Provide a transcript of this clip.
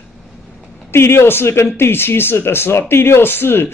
第六式跟第七式的时候，第六式。